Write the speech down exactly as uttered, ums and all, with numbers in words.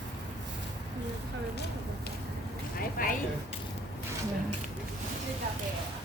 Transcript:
ไปไป